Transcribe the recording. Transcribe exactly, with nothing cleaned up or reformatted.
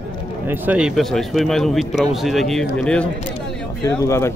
É isso aí, pessoal. Esse foi mais um vídeo pra vocês aqui, beleza? A Feira do Gado aqui.